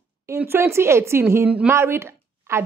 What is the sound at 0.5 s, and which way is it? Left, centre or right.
A woman's voice, right.